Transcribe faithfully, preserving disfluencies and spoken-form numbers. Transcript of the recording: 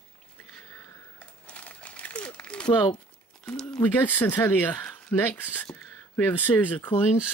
Well, we go to Saint Helier next. We have a series of coins.